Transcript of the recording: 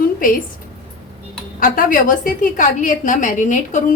Paste. आता व्यवस्थित ही कारली आहेत ना मॅरिनेट करून.